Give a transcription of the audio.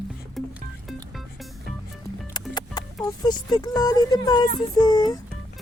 O fıstıklar yedim ben size.